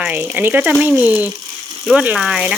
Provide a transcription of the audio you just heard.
อันนี้ก็จะไม่มี ลวดลายนะ